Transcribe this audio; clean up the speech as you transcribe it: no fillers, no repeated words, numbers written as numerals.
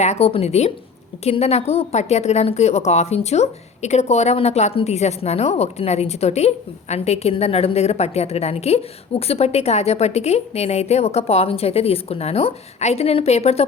Back open ఇది. కింద నాకు పట్టి అతకడానికి ఒక హాఫ్ ఇంచు, ఇక్కడ కూర ఉన్న క్లాత్ని తీసేస్తున్నాను 1.5 ఇంచు తోటి, అంటే కింద నడుము దగ్గర పట్టి అతకడానికి. ఉక్సు పట్టి కాజా పట్టికి నేనైతే ఒక పావు ఇంచు అయితే తీసుకున్నాను. అయితే నేను పేపర్తో